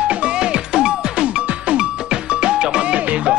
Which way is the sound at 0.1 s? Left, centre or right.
Right.